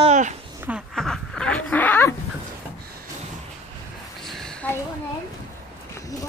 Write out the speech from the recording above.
자, 이번엔.